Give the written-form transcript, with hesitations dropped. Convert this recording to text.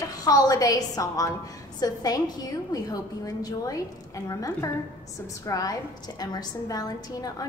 Holiday song. So thank you. We hope you enjoyed. And remember, subscribe to Emerson Valentina on